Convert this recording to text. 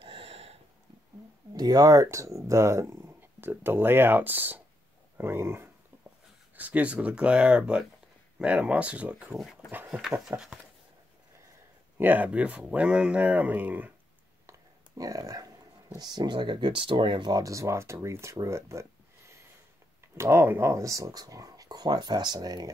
The art, the layouts, I mean, excuse the glare, but man, the monsters look cool. Yeah, beautiful women there. I mean, yeah, this seems like a good story involved. Just will have to read through it, but all in all, this looks quite fascinating.